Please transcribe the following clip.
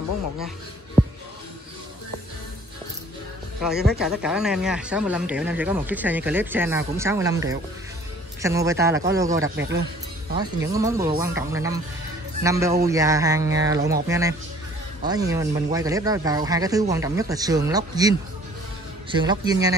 41 nha. Rồi xin phép chào tất cả anh em nha. 65 triệu anh em sẽ có một chiếc xe như clip, xe nào cũng 65 triệu. Xanh Beta là có logo đặc biệt luôn. Đó, những cái món đồ quan trọng là 5 BU và hàng loại 1 nha anh em. Đó, như mình quay clip đó vào hai cái thứ quan trọng nhất là sườn lót zin. Sườn lót zin nha anh em.